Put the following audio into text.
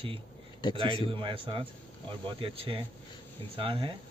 Ride हुई हमारे साथ और बहुत ही अच्छे इंसान हैं।